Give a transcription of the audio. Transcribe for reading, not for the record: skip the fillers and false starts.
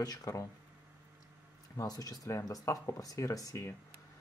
Мы осуществляем доставку по всей России.